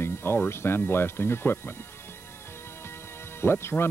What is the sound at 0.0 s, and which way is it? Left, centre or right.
Speech, left.